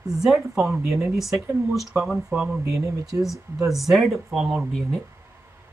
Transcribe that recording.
Z form of DNA, the second most common form of DNA, which is the Z form of DNA.